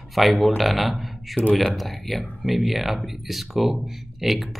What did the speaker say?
5 volt आना शुरू हो जाता है। या मे बी आप इसको एक